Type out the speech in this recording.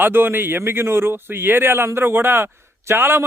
Adoni, Emmiganur, so ఈ ఏరియాలందరూ కూడా చాలా.